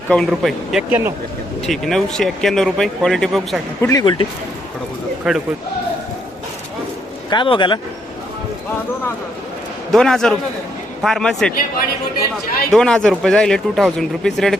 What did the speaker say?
51 रुपये, 91. ठीक आहे, 991 रुपये. क्वालिटी बघू शकता. कुठली क्वालिटी? खडको. काय भाव गेला? 2000 रुपये. फार्मासेट 2000 रुपये जाईल, ₹2000 रेड.